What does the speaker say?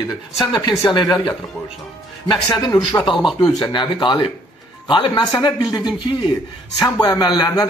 Gedir. Sən də pensionerləri gətirib qoyursan. Məqsədin rüşvət almaq deyilsə, nədir Qalib? Qalib, mən sənə bildirdim ki, sən bu əməllərdən.